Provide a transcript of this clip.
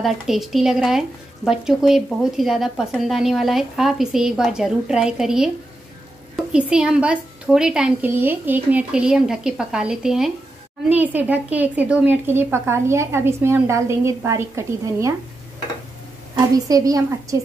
Tasty लग रहा है। बच्चों को ये बहुत ही ज़्यादा पसंद आने वाला है। आप इसे एक बार ज़रूर ट्राई करिए। तो इसे हम बस थोड़े टाइम के लिए, 1 मिनट के लिए हम ढक के पका लेते हैं। हमने इसे ढक के 1 से 2 मिनट के लिए पका लिया है। अब इसमें हम डाल देंगे बारीक कटी धनिया। अब इसे भी हम अच्छे